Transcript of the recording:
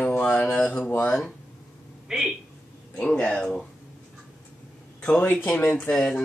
Wanna know who won? Me. Bingo. Corey came in third and